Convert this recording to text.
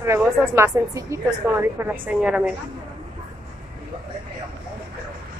Rebozos más sencillitos, como dijo la señora, miren.